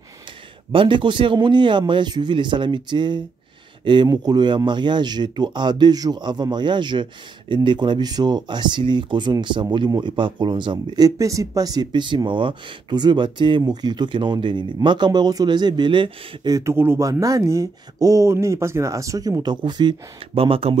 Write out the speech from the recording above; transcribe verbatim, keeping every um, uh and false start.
Bandeko, cérémonie ya mariage civil esalami te. E Mokolo ya mariage to a deux jours avant mariage, ndeko na biso asili kozongisa molimo epai ya Nkolo Nzambe. Epesi mpasi, epesi mawa, tozoyeba te mokili tokenda ngo nde nini. Makambo ya kosolola eza ebele. E, tokoloba nani o nini, parce que na soki moto akufi, bamakambo.